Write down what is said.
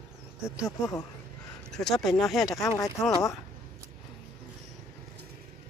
Tôi bố hả? Rồi cho bên nó hết được cái thông lẩu á.